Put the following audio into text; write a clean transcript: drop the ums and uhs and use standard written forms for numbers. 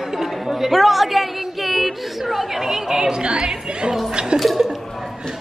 We're all getting engaged. We're all getting engaged, guys.